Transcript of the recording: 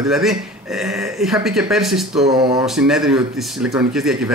Δηλαδή, είχα πει και πέρσι στο συνέδριο της ηλεκτρονικής διακυβέρνησης.